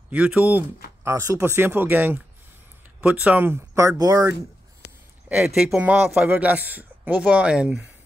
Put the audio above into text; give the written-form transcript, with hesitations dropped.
YouTube, super simple, gang. Put some cardboard, hey, tape them off, fiberglass over, and